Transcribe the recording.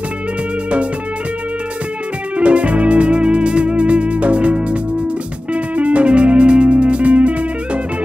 (no speech)